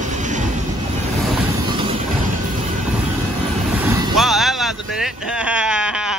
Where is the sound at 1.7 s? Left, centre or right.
Centre.